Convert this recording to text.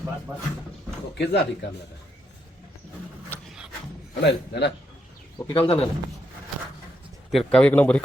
Okay झाले काम आता. नाही ना, ओके काम झालं ना. तिरकाव एक नंबर.